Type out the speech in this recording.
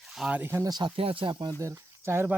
আর এখানে সাথে আছে আপনাদের চায়ের।